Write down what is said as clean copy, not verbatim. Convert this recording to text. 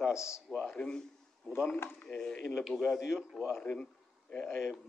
Taas waa arrin mudan in la bogaadiyo, waa arrin.